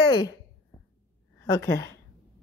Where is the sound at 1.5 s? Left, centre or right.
Centre.